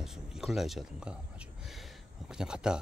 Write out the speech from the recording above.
이퀄라이저라든가 아주 그냥 갖다.